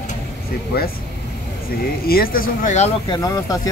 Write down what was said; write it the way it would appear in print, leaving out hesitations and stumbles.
Sí, pues. Sí, y este es un regalo que no lo está haciendo.